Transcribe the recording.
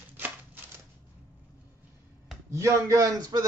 Young Guns for the